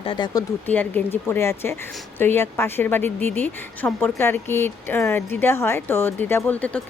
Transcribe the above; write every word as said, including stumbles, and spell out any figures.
দেখো ধুতি আর গেঞ্জি পরে আছে। তো এই এক পাশের বাড়ির দিদি সম্পর্কে আর কি দিদা হয়, তো দিদা বলতে তো।